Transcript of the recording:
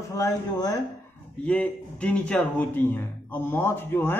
Fly जो है ये दिनचर होती हैं और मॉथ जो है।